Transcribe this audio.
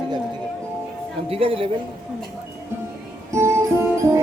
ঠিক আছে, ঠিক আছে, লেভেল।